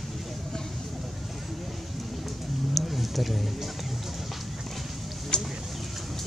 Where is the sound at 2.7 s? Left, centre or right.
Centre.